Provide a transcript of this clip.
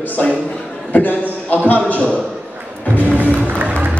Sayın Bülent Akarcalı.